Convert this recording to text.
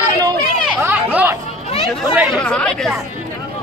What?